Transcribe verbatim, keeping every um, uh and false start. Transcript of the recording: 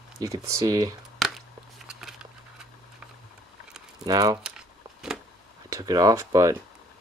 You could see now I took it off, but.